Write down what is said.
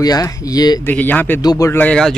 गया है। ये देखिए यहाँ पे दो बोल्ट लगेगा।